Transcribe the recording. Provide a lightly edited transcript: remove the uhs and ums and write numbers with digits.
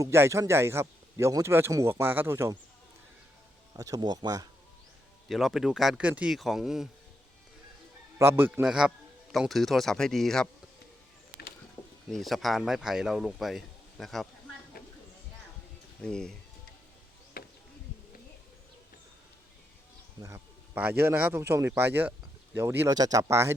กใหญ่ช่อนใหญ่ครับ เดี๋ยวผมจะไปเอาฉมวกมาครับท่านผู้ชม เอาฉมวกมา เดี๋ยวเราไปดูการเคลื่อนที่ของ ปลาบึกนะครับ ต้องถือโทรศัพท์ให้ดีครับ นี่สะพานไม้ไผ่เราลงไปนะครับ นี่ นะครับปลาเยอะนะครับท่านผู้ชมนี่ปลาเยอะ เดี๋ยววันนี้เราจะจับปลาให้